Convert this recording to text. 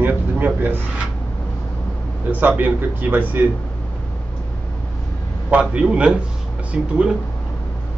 Da minha peça. Já sabendo que aqui vai ser quadril, né? A cintura.